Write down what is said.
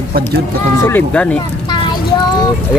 Padyod katong Solid gani.